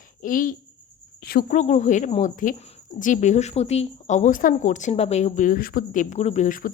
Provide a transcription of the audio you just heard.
এই শুক্র গ্রহের মধ্যে যে বৃহস্পতি অবস্থান করছেন বা বৃহস্পতি দেবগুরু বৃহস্পতি।